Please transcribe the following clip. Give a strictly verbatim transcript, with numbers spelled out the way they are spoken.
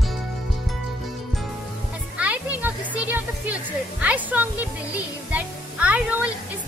As I think of the city of the future, I strongly believe that our role is